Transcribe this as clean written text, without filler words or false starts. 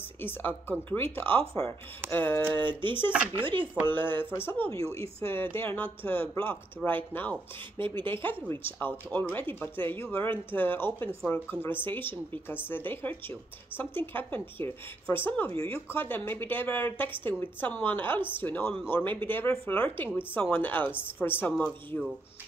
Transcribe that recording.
Is a concrete offer. This is beautiful for some of you. If they are not blocked right now, maybe they have reached out already, but you weren't open for conversation because they hurt you. Something happened here. For some of you, you caught them. Maybe they were texting with someone else, you know, or maybe they were flirting with someone else. For some of you.